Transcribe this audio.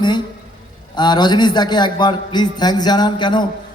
নেই। রজনীশ দাকে একবার প্লিজ thanks জানান। কেন?